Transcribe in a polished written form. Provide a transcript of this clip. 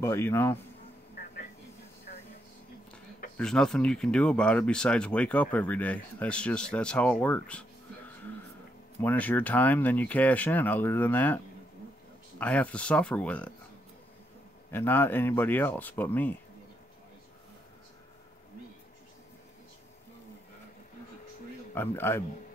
But, you know, there's nothing you can do about it besides wake up every day. That's how it works. When it's your time, then you cash in. Other than that, I have to suffer with it. And not anybody else but me. I